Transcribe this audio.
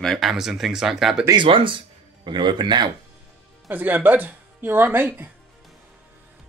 Amazon, things like that. But these ones, we're going to open now. How's it going, bud? You all right, mate?